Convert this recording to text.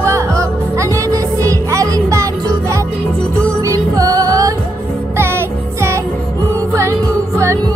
I need to see everybody do that things you do before. They say, move and move and move.